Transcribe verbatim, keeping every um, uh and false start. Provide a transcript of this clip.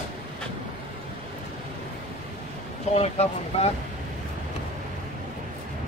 Tonneau cover on the back.